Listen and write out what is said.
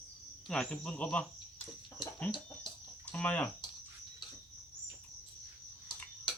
อยากกินป่นกบป่ะ ทำไมอ่ะ?